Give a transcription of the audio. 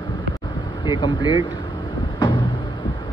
ये कंप्लीट।